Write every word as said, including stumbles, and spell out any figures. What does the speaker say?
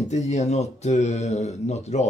Inte ge något, eh, något.